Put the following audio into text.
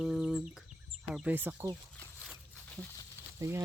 Harvest ako. Ayan.